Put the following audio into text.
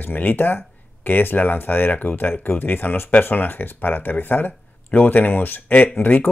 Melita, que es la lanzadera que utilizan los personajes para aterrizar. Luego tenemos E. Rico,